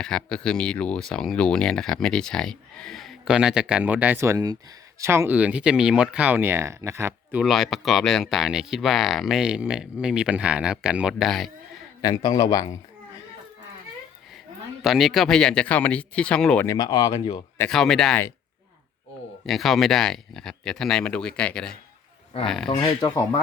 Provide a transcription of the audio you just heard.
นะครับ ก็คือมีรูสองรูเนี่ยนะครับ ไม่ได้ใช้ ก็น่าจะกันมดได้ส่วนช่องอื่นที่จะมีมดเข้าเนี่ยนะครับ ดูรอยประกอบอะไรต่างๆเนี่ยคิดว่าไม่มีปัญหานะครับกันมดได้ นั้นต้องระวัง ตอนนี้ก็พยายามจะเข้ามาที่ช่องโหลดเนี่ยมาออกันอยู่ แต่เข้าไม่ได้ โอ้ ยังเข้าไม่ได้นะครับ เดี๋ยวท่านนายมาดูใกล้ๆก็ได้ ต้องให้เจ้าของบ้าน